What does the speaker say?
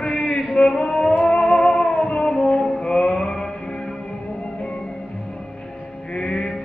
Tristement dans mon cœur plus lourd. Et